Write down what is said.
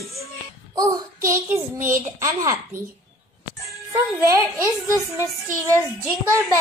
Oh, cake is made. I'm happy. From where is this mysterious jingle bell?